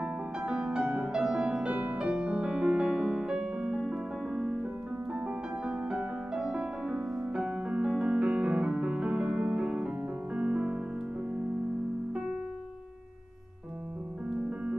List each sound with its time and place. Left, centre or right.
0.0 s music: centre
0.8 s music: right
1.1 s music: centre
7.4 s music: right
12.1 s keyboard: right